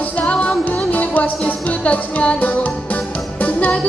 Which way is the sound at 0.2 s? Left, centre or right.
Centre.